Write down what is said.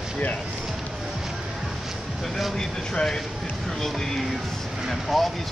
Yes. So they'll leave the tray, the pit crew will leave, and then all these